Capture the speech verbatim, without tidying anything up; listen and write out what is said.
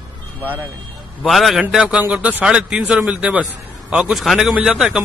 बारह घंटे। बारह घंटे आप काम करते हो, साढ़े तीन सौ रुपये मिलते हैं बस। और कुछ खाने को मिल जाता है?